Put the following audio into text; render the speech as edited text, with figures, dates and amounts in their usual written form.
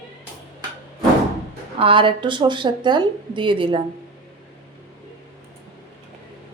আর একটু সর্ষের তেল দিয়ে দিলাম।